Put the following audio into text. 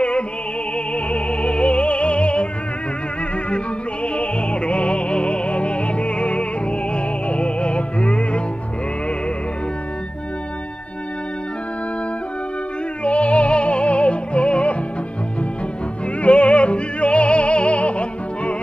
Mai non amerò che te. L'aure, le piante.